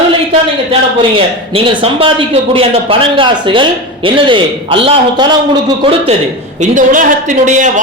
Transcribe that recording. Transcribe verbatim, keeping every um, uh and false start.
அருளைத்தான் நீங்க தேட போறீங்க. நீங்கள் சம்பாதிக்கக்கூடிய அந்த பணங்காசுகள் என்னது? அல்லாஹு தஆலா உங்களுக்கு கொடுத்தது. இந்த உலகத்தினுடைய.